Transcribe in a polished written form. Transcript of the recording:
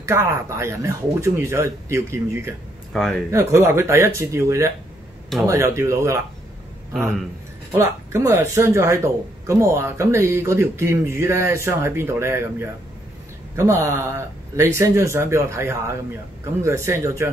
加拿大人咧好中意走去釣劍魚嘅，因為佢話佢第一次釣嘅啫，咁啊又釣到㗎啦。啊，好啦，咁啊傷咗喺度，咁我話咁你嗰條劍魚咧傷喺邊度咧？咁樣，咁啊你 send 張相俾我睇下咁樣，咁佢 send 咗張。